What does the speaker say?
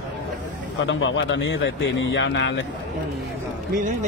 ก็ต้องบอกว่าตอนนี้สถิตินี่ยาวนานเลย มีใน